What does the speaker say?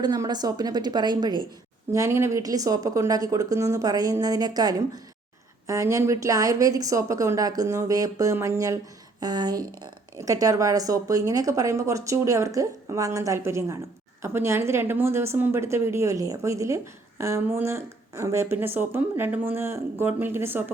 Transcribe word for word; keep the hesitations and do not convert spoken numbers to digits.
നമ്മുടെ സോപ്പിനെ പറ്റി പറയുമ്പോഴേ, ഞാനിങ്ങനെ വീട്ടിൽ സോപ്പൊക്കെ ഉണ്ടാക്കി കൊടുക്കുന്നു എന്ന് പറയുന്നതിനേക്കാളും ഞാൻ വീട്ടിൽ ആയുർവേദിക് സോപ്പൊക്കെ ഉണ്ടാക്കുന്നു, വേപ്പ്, മഞ്ഞൾ, കറ്റാർവാഴ സോപ്പ്, ഇങ്ങനെയൊക്കെ പറയുമ്പോൾ കുറച്ചുകൂടി അവർക്ക് വാങ്ങാൻ താല്പര്യം കാണും. അപ്പോൾ ഞാനിത് രണ്ട് മൂന്ന് ദിവസം മുമ്പ് എടുത്ത വീഡിയോ അല്ലേ. അപ്പോൾ ഇതിൽ മൂന്ന് വേപ്പിന്റെ സോപ്പും രണ്ട് മൂന്ന് ഗോട്ട് മിൽക്കിന്റെ സോപ്പൊക്കെ.